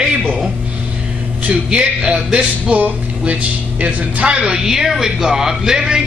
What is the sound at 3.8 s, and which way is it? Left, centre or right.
Speech, right.